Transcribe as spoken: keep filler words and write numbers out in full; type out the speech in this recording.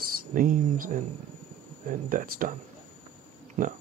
Names, and, and that's done. Now.